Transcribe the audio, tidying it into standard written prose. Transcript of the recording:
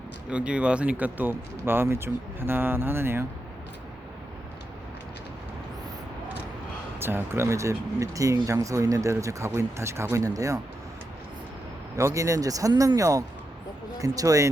여기 와서니까 또 마음이 좀 편안하네요. 자, 그러면 이제 미팅 장소 있는 대로 지금 다시 가고 있는데요. 여기는 이제 선릉역 근처에.